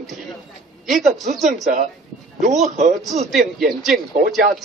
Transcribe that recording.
题：一个执政者如何制定演进国家？